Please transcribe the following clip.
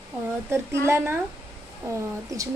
तर तिला ना तिची.